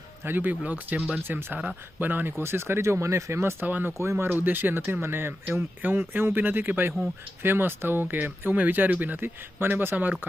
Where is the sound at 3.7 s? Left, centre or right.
Right.